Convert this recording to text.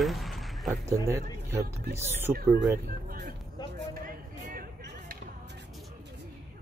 At the net, you have to be super ready.